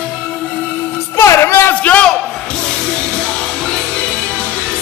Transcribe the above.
Spider-Man's go!